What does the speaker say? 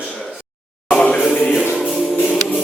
Слава Федосієва.